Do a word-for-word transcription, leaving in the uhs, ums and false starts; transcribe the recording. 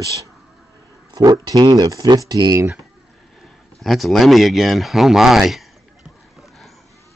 fourteen of fifteen. That's Lemmy again. Oh, my.